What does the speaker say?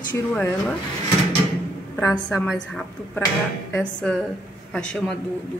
Tiro ela pra assar mais rápido, pra a chama do